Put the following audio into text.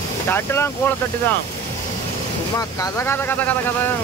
தட்டுலாம் கோல தட்டு தான், சும்மா கத கத கத கத கத.